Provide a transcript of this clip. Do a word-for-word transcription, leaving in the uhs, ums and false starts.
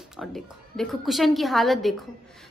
और देखो देखो कुशन की हालत देखो।